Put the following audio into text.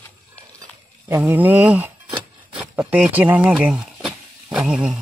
Yang ini pete cinanya, geng. Yang ini.